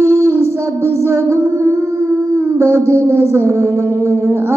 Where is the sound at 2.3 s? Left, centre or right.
Right.